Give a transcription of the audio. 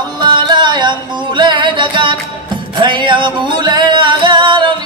Malayang bule jagat, hayang bule agar.